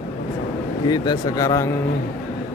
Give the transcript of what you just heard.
Kita sekarang.